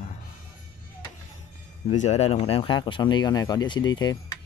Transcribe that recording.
Bây giờ đây là một em khác của Sony, con này có đĩa CD thêm.